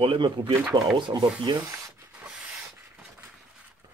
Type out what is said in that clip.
Rolle, wir probieren es mal aus am Papier.